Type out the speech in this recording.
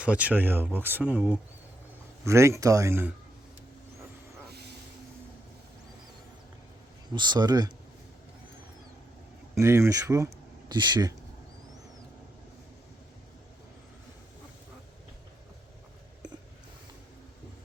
Faça ya. Baksana bu. Renk de aynı. Bu sarı. Neymiş bu? Dişi.